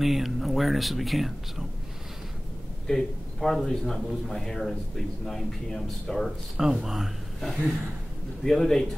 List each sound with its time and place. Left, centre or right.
0.0 s speech: centre
2.9 s speech: centre
6.5 s speech: centre
7.3 s speech: centre